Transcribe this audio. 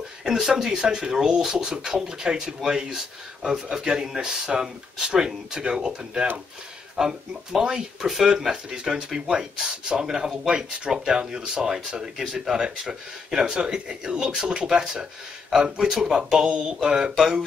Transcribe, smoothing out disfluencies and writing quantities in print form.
In the 17th century there are all sorts of complicated ways of getting this string to go up and down. My preferred method is going to be weights, so I'm going to have a weight drop down the other side so that it gives it that extra, you know, so it looks a little better. We talk about bows.